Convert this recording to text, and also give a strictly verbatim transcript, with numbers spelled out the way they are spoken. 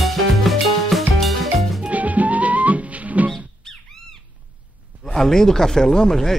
Além do Café Lamas, né,